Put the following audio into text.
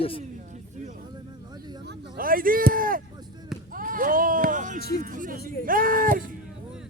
Haydi! Yo! Mert!